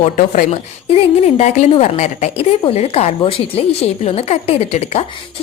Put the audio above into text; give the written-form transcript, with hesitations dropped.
Photo frame ഇതെങ്ങനെ ഉണ്ടാക്കലെന്ന് പറഞ്ഞു തരട്ടെ. ഇതേപോലെ ഒരു കാർഡ്ബോർഡ് ഷീറ്റിൽ ഈ ഷേപ്പിലൊന്ന് കട്ട് ചെയ്തിട്ടെടുക്കുക.